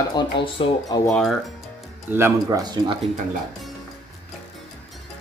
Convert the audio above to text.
Add on also our lemongrass, yung ating tanglad.